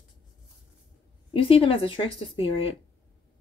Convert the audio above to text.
You see them as a trickster spirit.